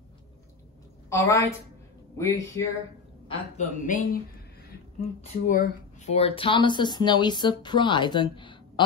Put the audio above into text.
Alright, we're here at the main tour for Thomas' Snowy Surprise, and